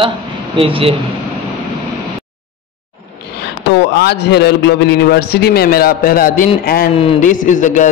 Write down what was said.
लीजिए। तो आज है royal global university में मेरा पहला दिन and this is the.